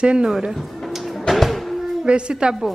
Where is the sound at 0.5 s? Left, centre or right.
Centre.